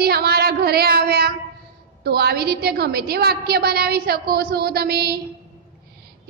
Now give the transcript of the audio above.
અમારા ઘરે આવ્યા. તો આવી રીતે ગમે તે વાક્ય બનાવી શકો છો તમે.